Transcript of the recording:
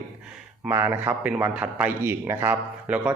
มานะครับเป็นวันถัดไปอีกนะครับแล้วก็